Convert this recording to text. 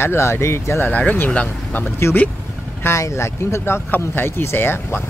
Trả lời đi trả lời lại rất nhiều lần mà mình chưa biết. Hai là kiến thức đó không thể chia sẻ hoặc.